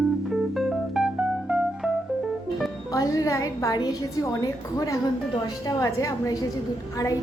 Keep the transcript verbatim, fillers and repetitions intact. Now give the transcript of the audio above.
All right, বাড়ি এসেছি অনেকক্ষণ, এখন তো দশটা বাজে। আমরা এসেছি দু আড়াই।